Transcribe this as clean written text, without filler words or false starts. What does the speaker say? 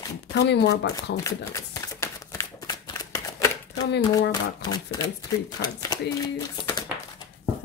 Tell me more about confidence. Tell me more about confidence. Three cards, please.